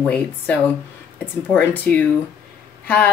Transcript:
Weight. So it's important to have